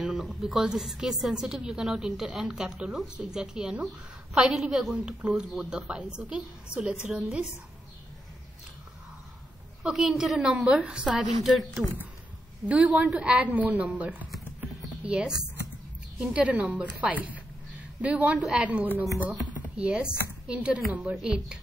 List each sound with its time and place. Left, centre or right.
0.0 s a sound: centre
0.4 s a woman's voice: centre
9.8 s a woman's voice: centre
12.6 s a woman's voice: centre